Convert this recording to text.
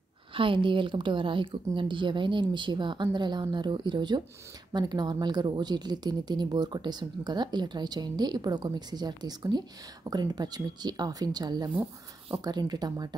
Hi అండి, welcome to Varahi cooking and DIY. నేను మీ శివ. అందరూ ఎలా ఉన్నారు? ఈరోజు మనకి నార్మల్గా రోజు ఇడ్లీ తిని తిని బోర్ కొట్టేసి ఉంటుంది కదా, ఇలా ట్రై చేయండి. ఇప్పుడు ఒక మిక్సీ జార్ తీసుకుని ఒక 2 పచ్చిమిర్చి, హాఫ్ ఇంచ్ అల్లము, ఒక 2 టమాటా.